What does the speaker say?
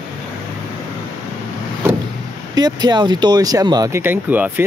Tiếp theo thì tôi sẽ mở cái cánh cửa phía